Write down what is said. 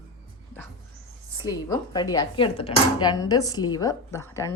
സ്ലീവും റെഡിയാക്കി എടുത്തിട്ടുണ്ട്. രണ്ട് സ്ലീവ്.